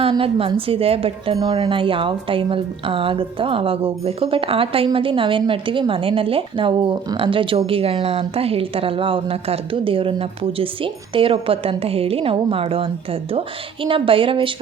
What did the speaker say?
ಅನ್ನೋದು ಮನಸ್ಸಿದೆ, ಬಟ್ ನೋಡೋಣ ಯಾವ ಟೈಮಲ್ಲಿ ಆಗುತ್ತೋ ಆವಾಗ ಹೋಗಬೇಕು. ಬಟ್ ಆ ಟೈಮಲ್ಲಿ ನಾವೇನು ಮಾಡ್ತೀವಿ, ಮನೆಯಲ್ಲೇ ನಾವು ಅಂದರೆ ಜೋಗಿಗಳನ್ನ ಅಂತ ಹೇಳ್ತಾರಲ್ವ, ಅವ್ರನ್ನ ಕರೆದು ದೇವರನ್ನ ಪೂಜಿಸಿ ತೇರೊಪ್ಪತ್ತಂತ ಹೇಳಿ ನಾವು ಮಾಡೋ ಅಂಥದ್ದು. ಇನ್ನು ಭೈರವೇಶ್ವರ.